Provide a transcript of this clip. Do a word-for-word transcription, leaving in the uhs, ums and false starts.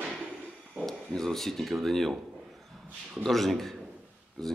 Меня зовут Ситников Даниил, художник.